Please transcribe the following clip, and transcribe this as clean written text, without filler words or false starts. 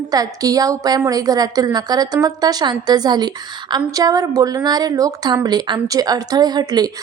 म्हणतात की या उपायामुळे घरातील नकारात्मकता शांत झाली, आमच्यावर बोलणारे लोक थांबले, आमचे अडथळे हटले.